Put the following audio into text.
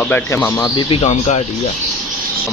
बैठे, मामा अभी भी काम कर रही है।